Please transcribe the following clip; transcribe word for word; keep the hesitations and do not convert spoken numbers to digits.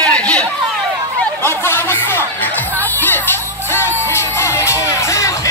Yeah. All right, what's up? Yeah. Hands up. Hands.